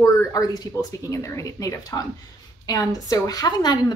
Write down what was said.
Or are these people speaking in their native tongue? And so having that in the